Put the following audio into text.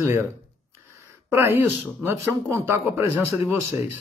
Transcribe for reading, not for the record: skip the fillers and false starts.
Para isso, nós precisamos contar com a presença de vocês.